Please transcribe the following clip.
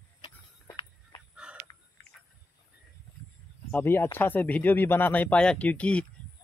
अभी अच्छा से वीडियो भी बना नहीं पाया क्योंकि।